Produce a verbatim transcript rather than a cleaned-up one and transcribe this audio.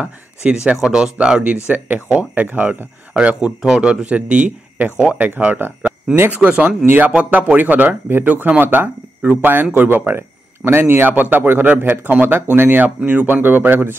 চি দিছে এশ দহটা আৰু ডি দিছে এশ এঘাৰটা। আৰু ইয়াৰ শুদ্ধ উত্তৰটো হৈছে ডি, এশ এঘাৰটা। নেক্সট কুৱেশ্যন, নিৰাপত্তা পৰিষদৰ ভেটো ক্ষমতা ৰূপায়ণ কৰিব পাৰে, মানে নিৰাপত্তা পৰিষদৰ ভেট ক্ষমতা কোনে নিৰূপণ কৰিব পাৰে সুধিছে।